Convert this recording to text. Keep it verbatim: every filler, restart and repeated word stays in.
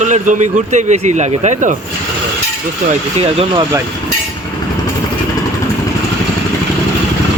জমি ঘুরতেই বেশি লাগে, তাই তো? বুঝতে পারছি। ঠিক আছে, ধন্যবাদ ভাই।